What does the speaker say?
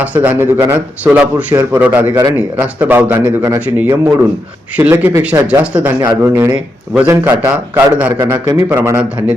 रास्त धान्य दुकानात सोलापूर शहर पुरवठा अधिकाऱ्यांनी रास्त भाव धान्य दुकानाचे नियम मोडून शिल्लकेपेक्षा जास्त धान्य आढळून येणे, वजन काटा, कार्डधारकांना कमी प्रमाणात धान्य.